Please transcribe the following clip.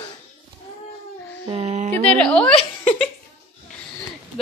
किधर है? ओए।